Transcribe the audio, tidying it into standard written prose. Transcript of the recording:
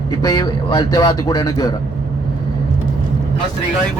ഇപ്പൊ ഈ വലത്തെ ഭാഗത്ത് കൂടെയാണ് കയറുക. സ്ത്രീകളെയും.